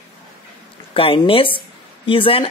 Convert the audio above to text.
Kindness is an